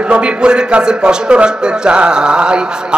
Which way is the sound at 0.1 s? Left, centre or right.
Right.